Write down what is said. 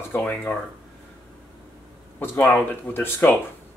Going or what's going on with their scope.